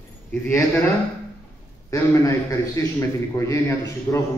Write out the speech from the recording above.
Ιδιαίτερα θέλουμε να ευχαριστήσουμε την οικογένεια του συντρόφου.